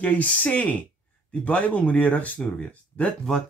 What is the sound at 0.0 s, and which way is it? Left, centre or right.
Speech, left.